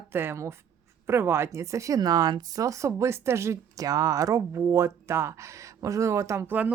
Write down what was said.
Тему. Приватні, це фінанси, особисте життя, робота, можливо, там.